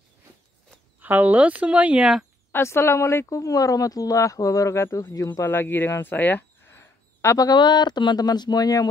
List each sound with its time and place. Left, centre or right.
1.0 s speech: right
2.5 s speech: left
5.5 s speech: left
7.4 s speech: left